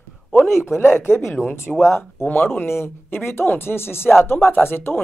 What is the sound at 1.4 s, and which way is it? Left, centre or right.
Speech, left.